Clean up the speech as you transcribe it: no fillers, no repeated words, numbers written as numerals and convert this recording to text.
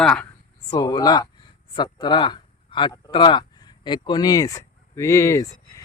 16, 17, 18, 19, 20.